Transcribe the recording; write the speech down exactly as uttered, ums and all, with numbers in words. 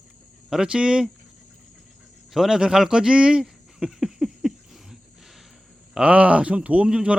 알았지? 전에 들어갈 거지? 아, 좀 도움 좀 줘라.